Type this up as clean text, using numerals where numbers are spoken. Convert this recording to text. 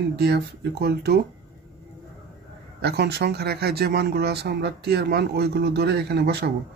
DF equal to, এখন সংখ্যা রেখায় যে মানগুলো আছে আমরা টি এর মান ওইগুলো ধরে এখানে বসাবো।